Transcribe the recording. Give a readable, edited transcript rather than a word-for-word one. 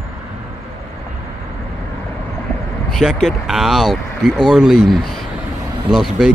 Check it out, the Orleans, Las Vegas.